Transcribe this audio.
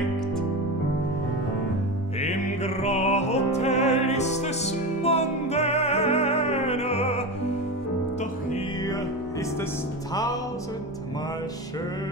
Im Grand Hotel ist es mondäner, doch hier ist es tausendmal schöner.